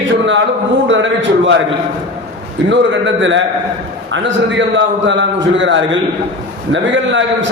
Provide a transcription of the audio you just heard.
சொன்னாலும் 3 தடவை சொல்வார்கள். இன்னொரு கட்டத்தில் அனஸ் ரலியல்லாஹு தஆலா சொல்கிறார்கள், நபிகள் நாயகம்.